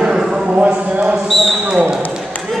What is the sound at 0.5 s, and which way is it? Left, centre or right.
Speech, right.